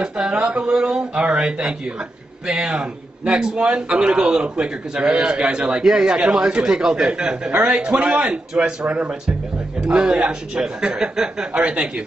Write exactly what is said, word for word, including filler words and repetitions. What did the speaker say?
Lift that up a little. All right, thank you. Bam. Next one. I'm gonna go a little quicker because I realize you guys are like, let's get Yeah, yeah, come on, this could on to it. take all day. All right, twenty-one. Do I surrender my ticket? I can't. Oh, yeah, I should check that. Sorry. All right, thank you.